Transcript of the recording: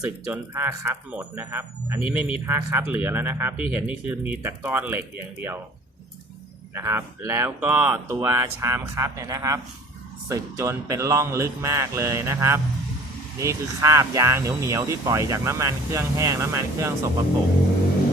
สึกจนผ้าคลัตช์หมดนะครับ อันนี้ไม่มีผ้าคลัตช์เหลือแล้วนะครับ ที่เห็นนี่คือมีแต่ก้อนเหล็กอย่างเดียว นะครับ แล้วก็ตัวชามคลัตช์เนี่ยนะครับ สึกจนเป็นร่องลึกมากเลยนะครับ นี่คือคราบยางเหนียวๆที่ปล่อยจากน้ำมันเครื่องแห้งน้ำมันเครื่องสกปรก